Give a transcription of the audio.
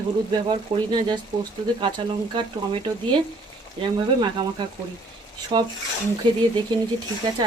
হলুদ ব্যবহার করি না, জাস্ট পোস্ততে কাঁচা লঙ্কা টমেটো দিয়ে এরকমভাবে মাখা মাখা করি। সব মুখে দিয়ে দেখে নিচ্ছি ঠিক আছে।